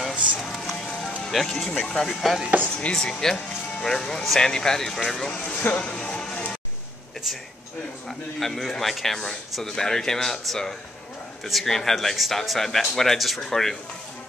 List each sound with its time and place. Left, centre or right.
0.1 s a sound: right
0.4 s printer: centre
0.8 s music: centre
1.3 s speech: centre
2.0 s a man's voice: centre
2.6 s speech: left
3.0 s speech: centre
5.3 s speech: left
5.9 s music: centre
8.1 s a man's voice: centre